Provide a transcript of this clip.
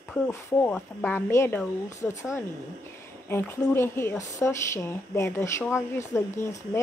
Put forth by Meadows' attorney, including his assertion that the charges against